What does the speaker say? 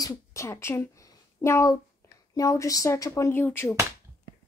Catch him. Now I'll just search up on YouTube.